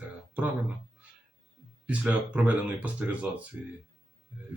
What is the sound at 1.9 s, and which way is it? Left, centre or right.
Speech, centre.